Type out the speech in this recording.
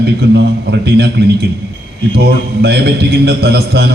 ആരംഭിക്കുന്ന റെറ്റീന ക്ലിനിക്കിൽ ഇപ്പോൾ ഡയബറ്റിക്കിൻ്റെ തലസ്ഥാനം.